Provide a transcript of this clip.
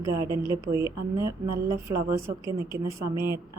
ഗാർഡനിൽ പോയി. അന്ന് നല്ല ഫ്ലവേഴ്സൊക്കെ നിൽക്കുന്ന സമയം.